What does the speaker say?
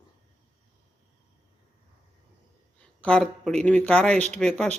ಖಾರದ ಪುಡಿ, ನಿಮಗೆ ಖಾರ ಎಷ್ಟು ಬೇಕೋ ಅಷ್ಟು.